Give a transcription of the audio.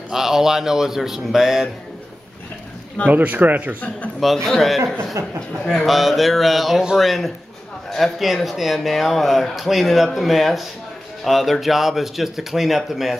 All I know is there's some bad mother scratchers. Mother scratchers. They're over in Afghanistan now, cleaning up the mess. Their job is just to clean up the mess.